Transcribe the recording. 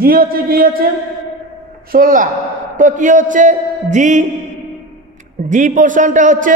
জি হচ্ছে কি হচ্ছে? শোল্লা। তো কি হচ্ছে? জি পোর্শনটা হচ্ছে।